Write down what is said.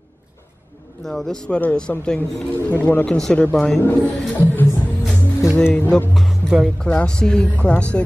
Now this sweater is something you'd want to consider buying because they look very classy, classic.